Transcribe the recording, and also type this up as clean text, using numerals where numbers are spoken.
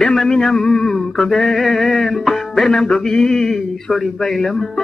Demba miñam to ɓen ɓernam ɗo wi sori baylam.